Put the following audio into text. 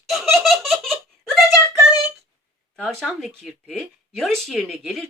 Bu da çok komik. Tavşan ve kirpi yarış yerine gelir.